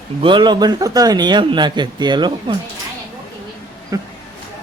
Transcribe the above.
ગોલો બનાવતા હોય ને એમ નાખે તેલ હો પણ. અહીંયા.